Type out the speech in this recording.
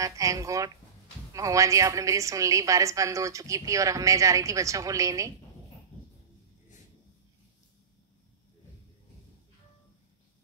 Thank God भगवान जी आपने मेरी सुन ली। बारिश बंद हो चुकी थी और मैं जा रही थी बच्चों को लेने।